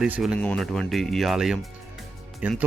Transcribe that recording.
శివలింగం ఉన్నటువంటి ఈ ఆలయం ఎంతో.